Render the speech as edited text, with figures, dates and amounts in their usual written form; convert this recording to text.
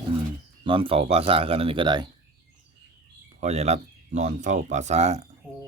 นอนเฝ้าป่าช้ากันอันนี้ก็ได้ พ่อใหญ่รัฐนอนเฝ้าป่าช้า โอ้